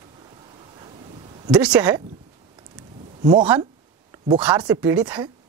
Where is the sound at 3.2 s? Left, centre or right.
Centre.